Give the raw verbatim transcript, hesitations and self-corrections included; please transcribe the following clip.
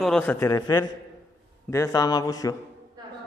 Ăsta te referi? De ăsta am avut și eu. Da.